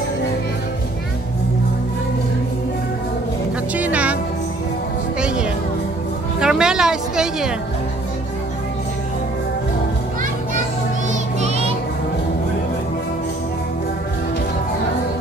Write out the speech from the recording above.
Katrina, stay here. Carmela, stay here.